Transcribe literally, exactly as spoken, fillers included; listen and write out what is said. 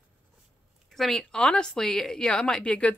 'Cause, I mean, honestly, you know, it might be a good